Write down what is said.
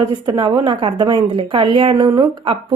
ఆలోచిస్తున్నావో నాకు అర్థమైందిలే. కళ్యాణ్ను అప్పు.